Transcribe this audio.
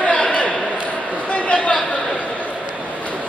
Stânga, dreapta.